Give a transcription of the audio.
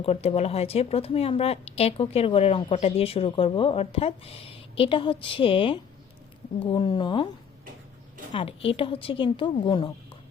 করতে বলা হয়েছে। প্রথমে আমরা এককের গড়ের অঙ্কটা দিয়ে শুরু করব, অর্থাৎ এটা হচ্ছে গুণ্য আর এটা হচ্ছে কিন্তু গুণক।